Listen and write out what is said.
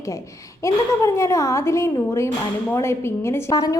എന്തൊക്കെ പറഞ്ഞാലും ആദിലയും നൂറയും അനുമോളെ ഇപ്പം ഇങ്ങനെ പറഞ്ഞു.